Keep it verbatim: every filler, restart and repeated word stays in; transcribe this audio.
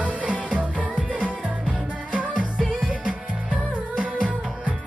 흔들어 네 말 없이.